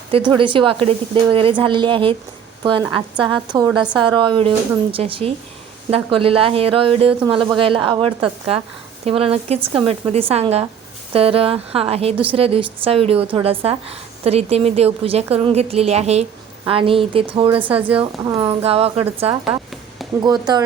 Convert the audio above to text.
ते थोडेसे वाकडे तिकडे वगैरे झालेले आहेत. पण आजचा हा थोडासा रॉ व्हिडिओ तुमच्याशी दाखवलेला आहे. रॉ व्हिडिओ तुम्हाला बघायला आवडतात का ते मला नक्कीच कमेंटमध्ये सांगा. तर हा आहे दुसऱ्या दिवशीचा व्हिडिओ थोडासा. तर इथे मी देवपूजा करून घेतलेली आहे आणि इथे थोडासा जो गावाकडचा गोतावळा.